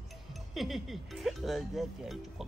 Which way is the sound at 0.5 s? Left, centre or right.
Centre.